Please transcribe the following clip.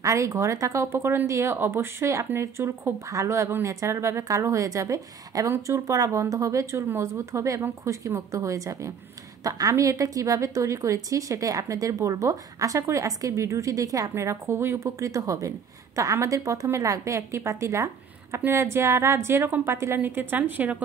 আর এই ঘরে থাকা উপকরণ দিয়ে অবশ্যই আপনার চুল খুব ভালো এবং ন্যাচারালভাবে কালো হয়ে যাবে এবং চুল পড়া বন্ধ হবে, চুল মজবুত হবে এবং খুশকিমুক্ত হয়ে যাবে। তো আমি এটা কিভাবে তৈরি করেছি সেটাই আপনাদের বলবো। আশা করি আজকের ভিডিওটি দেখে আপনারা খুবই উপকৃত হবেন। তো আমাদের প্রথমে লাগবে একটি পাতিলা। আপনারা যারা যেরকম পাতিলা নিতে চান সেরকম।